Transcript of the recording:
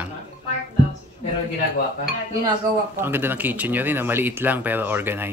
Pero ginagawa pa. Ginagawa pa. Ang ganda ng kitchen nyo rin, ah. Maliit lang pero organized.